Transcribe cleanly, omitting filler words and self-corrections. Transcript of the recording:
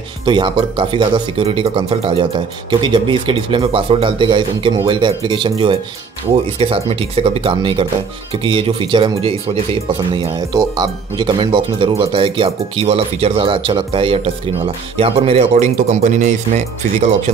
तो यहाँ पर काफ़ी ज़्यादा सिक्योरिटी का कंसल्ट आ जाता है, क्योंकि जब भी इसके डिस्प्ले में पासवर्ड डालते गाइस उनके मोबाइल का एप्लीकेशन जो है वो इसके साथ में ठीक से कभी काम नहीं करता है, क्योंकि ये जो फीचर है मुझे इस वजह से ये पसंद नहीं आया है। तो आप मुझे कमेंट बॉक्स में ज़रूर बताएं कि आपको की वाला फीचर ज़्यादा अच्छा लगता है या टच स्क्रीन वाला। यहाँ पर मेरे अकॉर्डिंग तो कंपनी ने इसमें फिजिकल ऑप्शन।